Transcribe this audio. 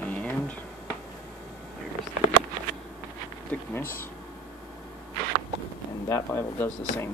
And there's the thickness. And BatBible does the same